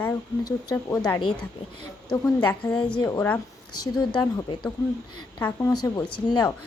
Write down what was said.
ওখানে চুপচাপ ও দাঁড়িয়ে থাকে। তখন দেখা যায় যে ওরা সিঁদুরদান হবে। তখন ঠাকুরমশাই বলছেন, লেও।